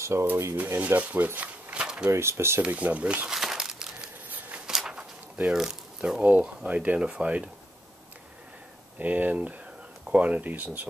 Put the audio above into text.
So you end up with very specific numbers. They're all identified, and quantities and so.